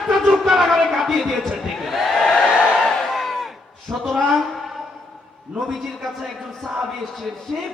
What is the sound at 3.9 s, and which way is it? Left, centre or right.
Speech, right.